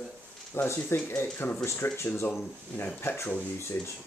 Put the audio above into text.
Laz, do you think kind of restrictions on, you know, petrol usage